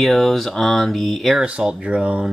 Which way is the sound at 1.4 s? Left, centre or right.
Centre.